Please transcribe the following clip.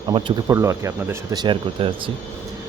আমার চোখে পড়লো আর কি, আপনাদের সাথে শেয়ার করতে যাচ্ছি।